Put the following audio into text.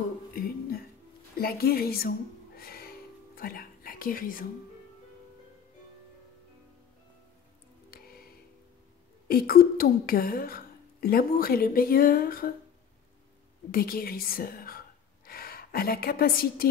1, la guérison. Voilà, la guérison. Écoute ton cœur, l'amour est le meilleur des guérisseurs. A la capacité